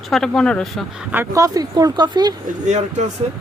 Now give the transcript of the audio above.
6টা 1500। আর coffee, cold coffee? এই আরেকটা আছে।